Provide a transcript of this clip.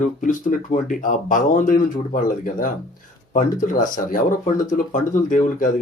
పిలుస్తున్నటువంటి ఆ భగవంతుడి నుంచి ఊడిపడలేదు కదా. పండితులు రాశారు. ఎవరు పండితులు? పండితులు దేవుళ్ళు కాదు.